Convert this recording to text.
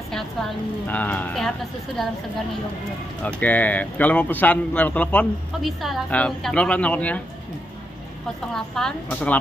Sehat selalu. Sehatnya susu dalam segarnya yogurt. Oke, kalau mau pesan lewat telepon? Oh bisa langsung. Berapa nomornya? 08 08.